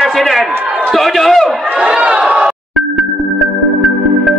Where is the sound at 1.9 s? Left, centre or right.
Right.